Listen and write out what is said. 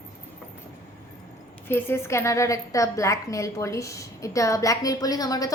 Faces ক্যানাডার একটা black nail polish. এটা black nail polish আমার কাছে।